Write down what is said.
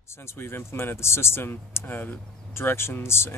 Since we've implemented the system, directions